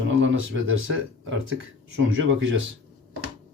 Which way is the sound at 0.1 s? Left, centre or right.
Right.